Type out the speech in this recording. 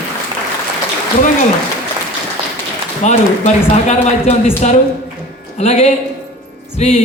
మృదంగంలో వారు వారికి సహకార వాద్యం అందిస్తారు. అలాగే శ్రీ